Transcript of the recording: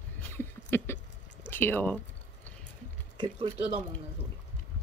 귀여워. 개뿔 뜯어먹는 소리.